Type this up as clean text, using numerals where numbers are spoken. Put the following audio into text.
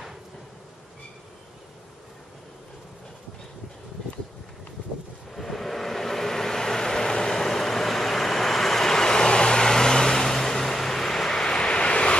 (no speech)